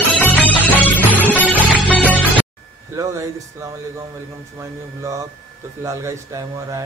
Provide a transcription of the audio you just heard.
Hello guys, अस्सलाम वालेकुम, welcome to my new vlog. तो फिलहाल गाइस टाइम हो रहा है।